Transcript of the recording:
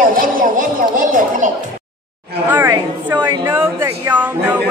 One more, one more, one more, come on. All right, so I know that y'all know